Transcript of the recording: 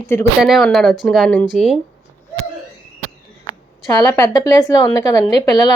తిరుగుతూనే ఉన్నాడు వచ్చిన కాడి నుంచి. చాలా పెద్ద ప్లేస్లో ఉంది కదండి, పిల్లలు.